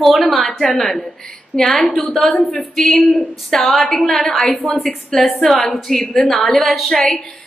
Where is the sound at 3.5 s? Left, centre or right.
Centre.